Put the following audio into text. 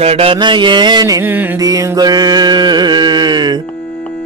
சடனையே நிந்தியுங்கள்.